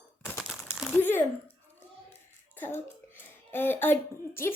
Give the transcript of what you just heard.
Dürüm. Tavuk. Cips.